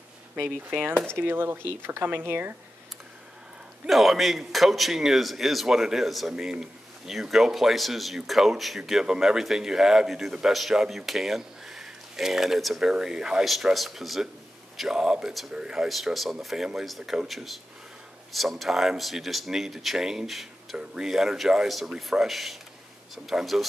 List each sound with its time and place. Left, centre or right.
0.7 s speech: right
3.8 s a man's voice: centre
15.9 s a man's voice: centre